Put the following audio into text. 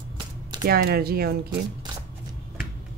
क्या एनर्जी है उनकी।